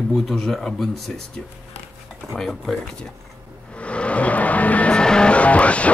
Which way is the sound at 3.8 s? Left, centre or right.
Left.